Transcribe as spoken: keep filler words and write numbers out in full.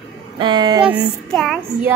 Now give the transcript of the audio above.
And Yes, yes. Yeah.